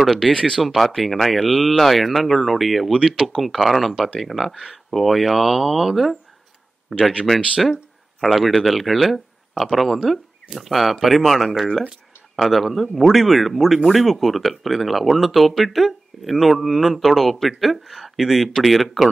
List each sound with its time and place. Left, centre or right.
0.0 s speech: centre
0.3 s speech: left
0.7 s speech: centre
7.3 s speech: centre